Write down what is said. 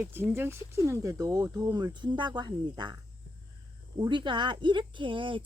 진정시키는데도 도움을 준다고 합니다. 우리가 이렇게.